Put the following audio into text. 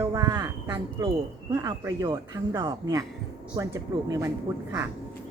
ว่าการปลูกเพื่อเอาประโยชน์ทางดอกเนี่ยควรจะปลูกในวันพุธค่ะ